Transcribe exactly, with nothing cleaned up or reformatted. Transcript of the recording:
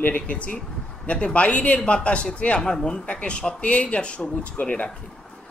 রেখেছি, যাতে বাইরের বাতাস এসে আমার মনটাকে সতেজ আর সবুজ করে রাখে।